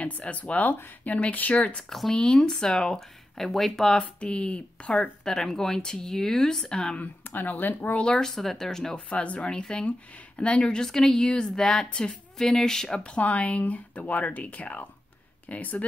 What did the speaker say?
As well. You want to make sure it's clean, so I wipe off the part that I'm going to use on a lint roller so that there's no fuzz or anything. And then you're just going to use that to finish applying the water decal. Okay, so